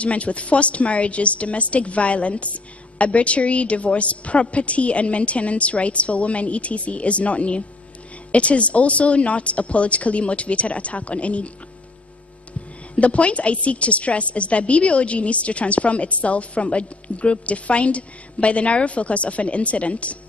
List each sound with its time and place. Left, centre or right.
0.0 s a woman's voice: left
12.9 s a woman's voice: left